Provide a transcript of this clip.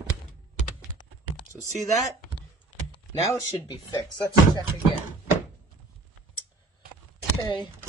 So see that? Now it should be fixed. Let's check again. Okay.